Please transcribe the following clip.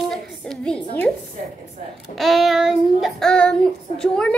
These. And Jordan.